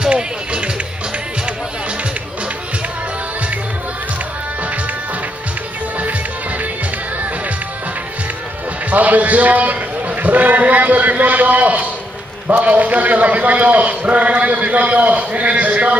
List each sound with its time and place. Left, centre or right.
0.1 s music: right
8.9 s a man's voice: right